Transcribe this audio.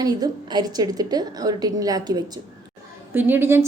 ഇതും അരിച്ചെടുത്തിട്ട് ഒരു ടിന്നിലാക്കി വെച്ചു. പിന്നീട് ഞാൻ